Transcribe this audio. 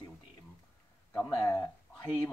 點。咁希望。